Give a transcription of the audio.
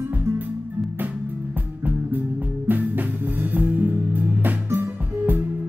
(no speech)